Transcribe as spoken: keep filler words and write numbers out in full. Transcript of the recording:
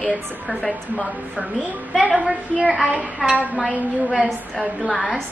It's a perfect mug for me. Then over here, I have my newest uh, glass.